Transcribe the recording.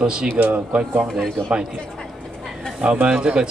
都是一个观光的一个卖点。我们这个。